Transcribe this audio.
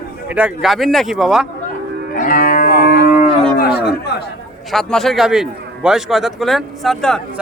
এটা গাভিন নাকি বাবা? 7 মাসের গাভিন। বয়স কয় দাঁত করলেন? 4 দাঁত।